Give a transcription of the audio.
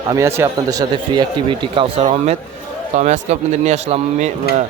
আমি আছি আপনাদের সাথে ফ্রি অ্যাক্টিভিটি কাউসার আহমেদ। তো আমি আজকে আপনাদের নিয়ে আসলাম।